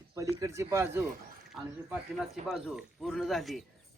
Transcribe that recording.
पलीकडची बाजू आणि ही पाठीमागची बाजू पूर्ण झाली.